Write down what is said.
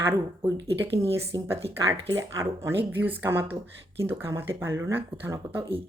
আরও ওই এটাকে নিয়ে সিম্পাথি কার্ড খেলে আরও অনেক ভিউজ কামাতো, কিন্তু কামাতে পারলো না। কোথাও না কোথাও এই।